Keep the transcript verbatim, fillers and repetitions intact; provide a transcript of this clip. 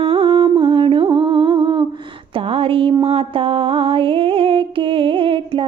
બ્રાહ્મણો, તારી માતાએ કેટલા.